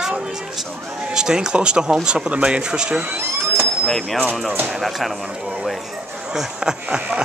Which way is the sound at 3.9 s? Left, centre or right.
Centre.